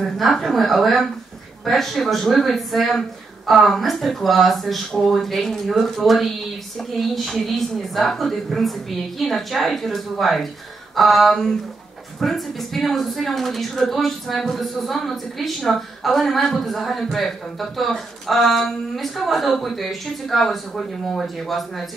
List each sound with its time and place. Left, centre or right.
0.0 s speech: centre